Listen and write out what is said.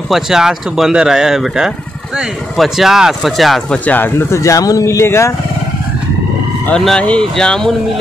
50 तो बंदर आया है बेटा, 50 50 50। न तो जामुन मिलेगा और ना ही जामुन मिलेगा।